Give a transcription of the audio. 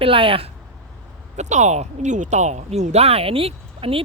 เป็นไรอ่ะ ก็ต่ออยู่ต่ออยู่ได้ อันนี้